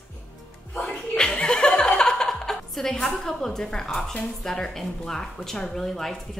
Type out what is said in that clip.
Fuck you. So they have a couple of different options that are in black, which I really liked because